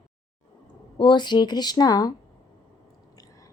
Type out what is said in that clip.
ఓ Srikrishna!